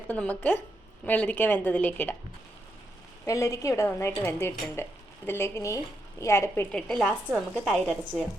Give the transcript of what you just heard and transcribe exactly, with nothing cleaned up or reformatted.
അപ്പോൾ നമുക്ക് വെള്ളരിക്ക വെന്തതിലേക്ക് ഇടാം. വെള്ളരിക്ക ഇവിടെ നന്നായിട്ട് വെന്തിട്ടുണ്ട്. ഇതിലേക്ക് ഇനി ഈ അരപ്പിട്ടിട്ട് ലാസ്റ്റ് നമുക്ക് തൈര് അരച്ച് ചേർക്കാം.